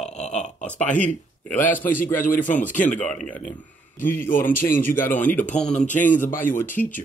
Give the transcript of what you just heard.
Spahidi. The last place he graduated from was kindergarten, goddamn. All them chains you got on, you need to pawn them chains and buy you a teacher.